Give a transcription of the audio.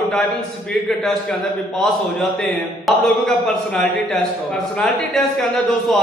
Typing speed के test के अंदर भी पास हो जाते हैं, आप लोगों का पर्सनालिटी टेस्ट हो। पर्सनालिटी टेस्ट के अंदर दोस्तों।